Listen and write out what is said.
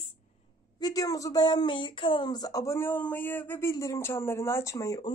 Videomuzu beğenmeyi, kanalımıza abone olmayı ve bildirim çanlarını açmayı unutmayın.